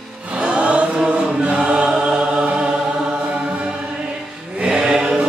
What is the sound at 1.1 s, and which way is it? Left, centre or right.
Choir, centre.